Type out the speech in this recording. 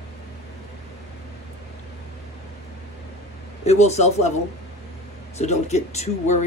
It will self-level, so don't get too worried.